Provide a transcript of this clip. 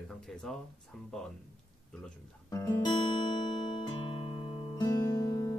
상태에서 3번 눌러줍니다.